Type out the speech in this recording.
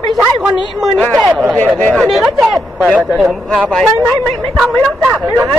ไม่ใช่คนนี้มือนี้เจ็บ โอเค คนนี้ก็เจ็บ เดี๋ยวผมพาไป ไม่ต้องจับไม่ต้อง